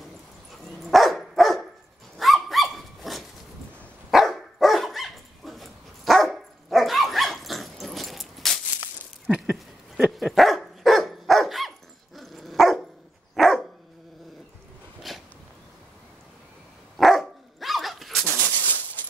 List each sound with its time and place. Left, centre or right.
0.8 s dog: centre
8.8 s whip: centre
10.1 s dog: centre
15.1 s a sound: centre
17.0 s dog: centre
18.3 s a sound: centre